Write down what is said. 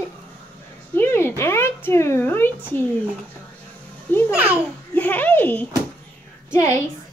You're an actor, aren't you? You like, hey, Jace.